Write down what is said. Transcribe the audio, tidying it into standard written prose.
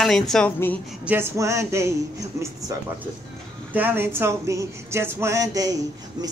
Darling told me just one day, Mr. Sorry about this. Darling told me just one day,